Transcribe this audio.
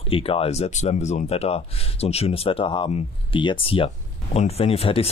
Egal, selbst wenn wir so ein schönes Wetter haben wie jetzt hier. Und wenn ihr fertig